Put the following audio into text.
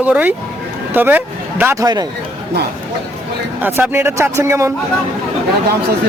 গরুই, তবে দাঁত হয় নাই। না। আচ্ছা, আপনি এটা চাচ্ছেন কেমন? এটা দাম চাচ্ছি।